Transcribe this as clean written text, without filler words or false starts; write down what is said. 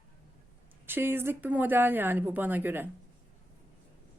Çeyizlik bir model yani bu bana göre.